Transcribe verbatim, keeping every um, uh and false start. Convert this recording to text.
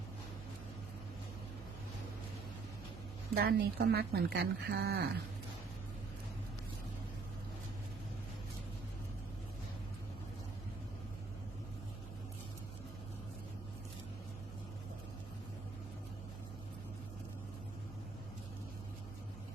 ด้านนี้ก็มัดเหมือนกันค่ะ